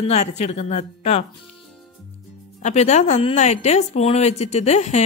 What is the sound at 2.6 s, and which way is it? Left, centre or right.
A woman's voice, left.